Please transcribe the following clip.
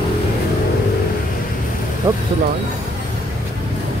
Oops, xin lỗi.